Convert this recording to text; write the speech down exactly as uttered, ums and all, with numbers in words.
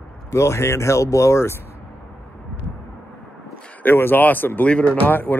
Little handheld blowers. It was awesome. Believe it or not, when